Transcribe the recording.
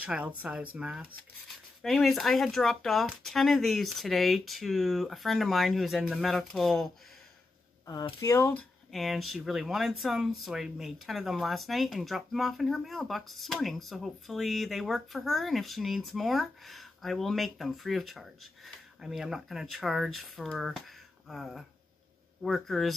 Child size mask. But anyways, I had dropped off 10 of these today to a friend of mine who's in the medical field, and she really wanted some, so I made 10 of them last night and dropped them off in her mailbox this morning. So hopefully they work for her, and if she needs more, I will make them free of charge. I mean, I'm not going to charge for workers.